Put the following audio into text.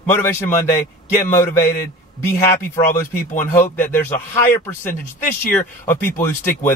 Motivation Monday, get motivated, be happy for all those people, and hope that there's a higher percentage this year of people who stick with